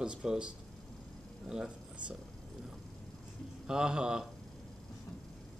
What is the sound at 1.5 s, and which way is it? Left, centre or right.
Speech, centre.